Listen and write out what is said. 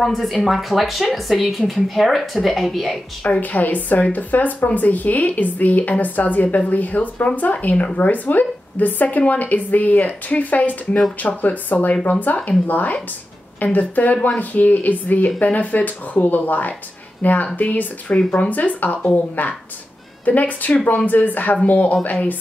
Bronzers in my collection so you can compare it to the ABH. Okay, so the first bronzer here is the Anastasia Beverly Hills bronzer in Rosewood. The second one is the Too Faced Milk Chocolate Soleil bronzer in Light. And the third one here is the Benefit Hoola Lite. Now these three bronzers are all matte. The next two bronzers have more of a